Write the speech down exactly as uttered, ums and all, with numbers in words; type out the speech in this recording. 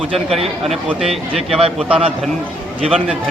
પૂજન કરી અને પોતે જે કહેવાય પોતાના ધન જીવનને ધન્ય.